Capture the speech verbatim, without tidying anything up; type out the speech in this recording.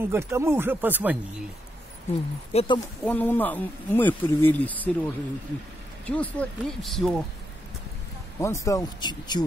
Он говорит, а мы уже позвонили. Это он у нас, мы привели с Сережей чувство, и все. Он стал чувство.